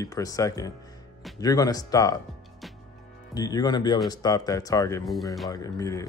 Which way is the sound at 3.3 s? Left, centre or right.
Centre.